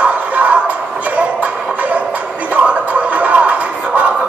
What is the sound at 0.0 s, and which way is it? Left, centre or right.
Music, right.